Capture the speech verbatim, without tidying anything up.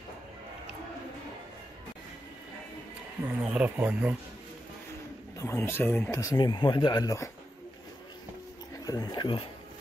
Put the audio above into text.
هنا غرف مال النوم، طبعا مسوين تصميم وحدة على اللخ. خلينا نشوف.